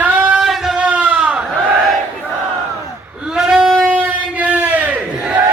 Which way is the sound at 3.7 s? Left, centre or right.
Centre.